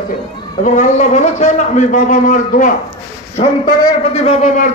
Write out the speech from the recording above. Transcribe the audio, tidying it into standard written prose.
এবং আল্লাহ বলেছেন, আমি বাবা মার দোয়া, সন্তানের প্রতি বাবা মার।